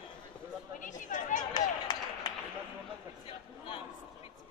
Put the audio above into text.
Buenísima, Alberto.